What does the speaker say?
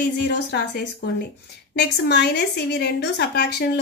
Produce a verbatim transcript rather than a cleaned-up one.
Three zeros రాసేసుకోండి. Next minus ఇవి రెండు సబ్ట్రాక్షన్లో.